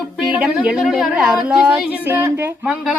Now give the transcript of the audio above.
பீடம் எழுந்தருள் அருளாட்சி செய்கின்ற. மங்கள.